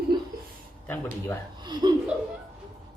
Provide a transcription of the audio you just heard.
จังบ่ดีว่ะ